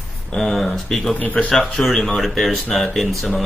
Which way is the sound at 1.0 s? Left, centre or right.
Left.